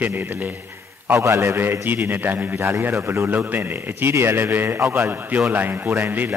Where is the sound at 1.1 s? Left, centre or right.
Right.